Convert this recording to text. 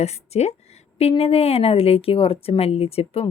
Just. പിന്നെ ഞാൻ അതിലേക്ക് കുറച്ച് മല്ലിച്ചപ്പും.